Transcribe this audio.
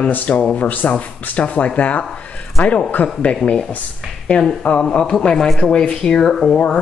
On the stove or stuff like that. I don't cook big meals. And I'll put my microwave here or